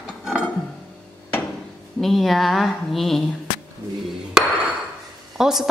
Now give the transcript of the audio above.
Nih ya, nih. Oh,